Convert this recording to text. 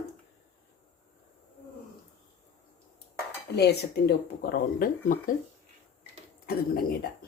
ലേശത്തിന്റെ ഉപ്പ് കുറവുണ്ട്, നമുക്ക് അതും കൂടെ ഇടാം.